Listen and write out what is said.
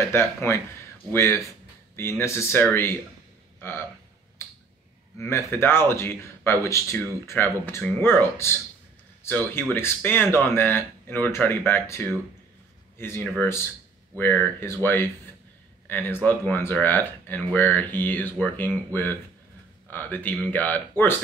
At that point with the necessary methodology by which to travel between worlds. So he would expand on that in order to try to get back to his universe where his wife and his loved ones are at, and where he is working with the demon god Orsted.